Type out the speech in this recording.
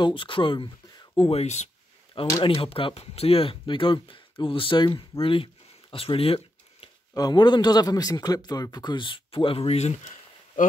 Bolts chrome, always, on any hubcap. So yeah, there we go. They're all the same, really. That's really it. One of them does have a missing clip though, because for whatever reason.